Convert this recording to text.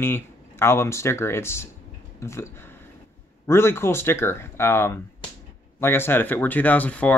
album sticker. It's the really cool sticker. Like I said, if it were 2004,